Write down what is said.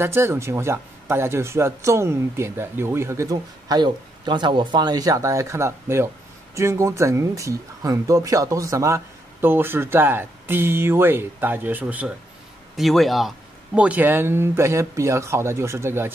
在这种情况下，大家就需要重点的留意和跟踪。还有刚才我翻了一下，大家看到没有？军工整体很多票都是什么？都是在低位，大家觉得是不是？低位啊！目前表现比较好的就是这个。